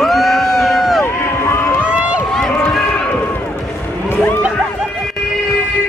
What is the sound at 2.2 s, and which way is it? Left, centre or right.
Run, centre.